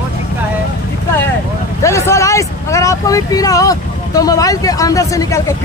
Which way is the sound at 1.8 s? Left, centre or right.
Centre.